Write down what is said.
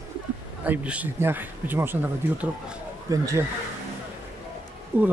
W najbliższych dniach, być może nawet jutro, będzie.